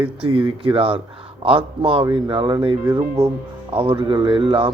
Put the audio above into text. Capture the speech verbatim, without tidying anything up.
இருக்கிறார். ஆத்மாவின் நலனை விரும்பும் அவர்கள் எல்லாம்.